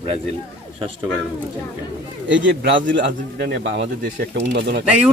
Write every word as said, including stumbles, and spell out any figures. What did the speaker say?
Brazil ষষ্ঠবারের মতো champion হবে। এই যে ব্রাজিল আর্জেন্টিনা নিয়ে বা আমাদের দেশে একটা উন্মাদনা।